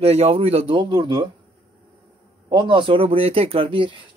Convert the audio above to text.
Yavruyla doldurdu. Ondan sonra buraya tekrar bir